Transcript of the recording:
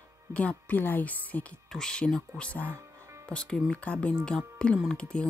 Gen anpil Ayisyen ki touche nan kou sa, paske Mikaben gen anpil moun ki te.